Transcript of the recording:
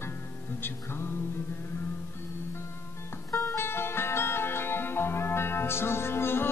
But you calm me down. And something.